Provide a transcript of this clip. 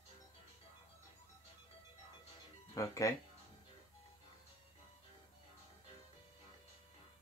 Okay.